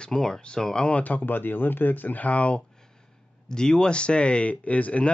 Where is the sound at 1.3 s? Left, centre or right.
Left.